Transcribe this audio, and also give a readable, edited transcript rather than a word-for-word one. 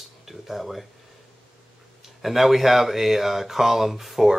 Do it that way. And now we have a column for